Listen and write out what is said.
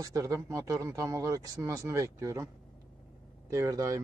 Çalıştırdım. Motorun tam olarak ısınmasını bekliyorum. Devir daim.